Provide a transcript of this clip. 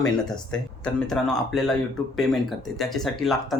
मेहनत असते. तर मित्रांनो, आपल्याला यूट्यूब पेमेंट करते, त्याच्यासाठी लागतात.